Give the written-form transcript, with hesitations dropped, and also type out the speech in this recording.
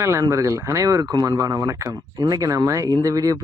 நண்பர்கள் அனைவருக்கும் அன்பான வணக்கம். இன்றைக்கி நம்ம இந்த வீடியோ.